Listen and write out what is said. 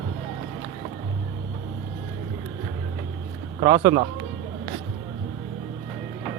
Cross ఉందా?